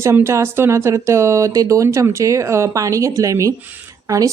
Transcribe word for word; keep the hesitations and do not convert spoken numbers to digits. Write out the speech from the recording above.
चमचा असतो ना, तर ते दोन चमचे पाणी घेतलं आहे मी आणि.